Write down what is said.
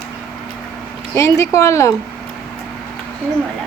Eh, hindi ko alam. Hindi mo alam.